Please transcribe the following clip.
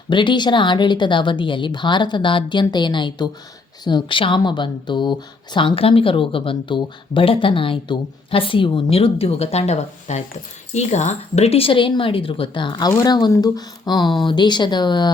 ಬ್ರಿಟಿಷರ ಆಡಳಿತದ ಅವಧಿಯಲ್ಲಿ ಭಾರತದಾದ್ಯಂತ ಏನಾಯಿತು? ಕ್ಷಾಮ ಬಂತು, ಸಾಂಕ್ರಾಮಿಕ ರೋಗ ಬಂತು, ಬಡತನ ಆಯಿತು, ಹಸಿವು, ನಿರುದ್ಯೋಗ ತಾಂಡವಾಗ್ತಾ ಇತ್ತು. ಈಗ ಬ್ರಿಟಿಷರು ಏನು ಮಾಡಿದರು ಗೊತ್ತಾ? ಅವರ ಒಂದು ದೇಶದ.